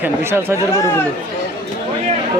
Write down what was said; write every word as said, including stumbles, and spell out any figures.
বিশাল সাইজের গরুগুলো।